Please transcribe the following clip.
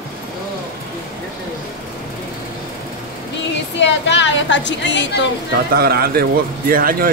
17, ay, está chiquito. Está grande, vos, 10 años.